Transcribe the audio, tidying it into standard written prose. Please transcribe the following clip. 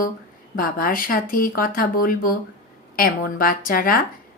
বাবার সাথেই কথা বলবো, এমন বাচ্চারা।